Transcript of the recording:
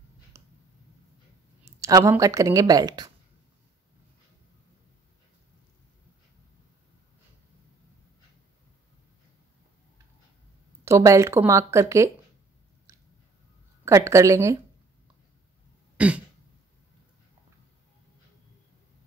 अब हम कट करेंगे बेल्ट। तो बेल्ट को मार्क करके कट कर लेंगे।